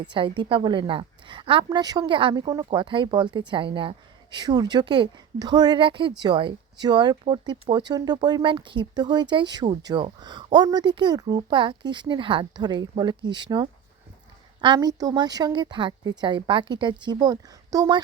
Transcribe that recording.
চাই। দীপা বলে, না, আপনার সঙ্গে আমি কোনো কথাই বলতে চাই না। সূর্যকে ধরে রাখে জয়। জয়ের প্রতি প্রচণ্ড পরিমাণ ক্ষিপ্ত হয়ে যায় সূর্য। অন্যদিকে রূপা কৃষ্ণের হাত ধরে বলে, কৃষ্ণ, আমি তোমার সঙ্গে থাকতে চাই, বাকিটা জীবন তোমার।